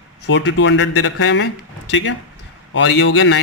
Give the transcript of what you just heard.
4200 दे रखा है हमें, ठीक है। और ये हो गया।